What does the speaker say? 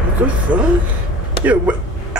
What the fuck? Yeah, what?